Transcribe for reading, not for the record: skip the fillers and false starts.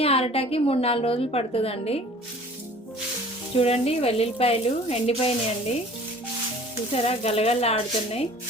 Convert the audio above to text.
ఆరటాకి 3-4 రోజులు పడుతుందండి. చూడండి, వెల్లుల్లిపాయలు ఎండిపోయినాయండి. చూసారా, గలగల ఆడుతున్నాయి.